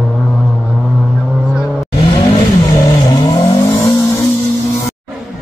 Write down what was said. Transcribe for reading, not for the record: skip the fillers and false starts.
(no speech)